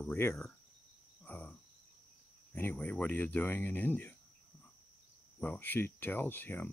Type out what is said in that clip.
Career. Anyway, what are you doing in India? Well, she tells him.